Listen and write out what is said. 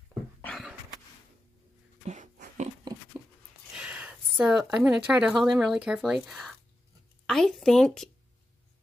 So I'm going to try to hold him really carefully. I think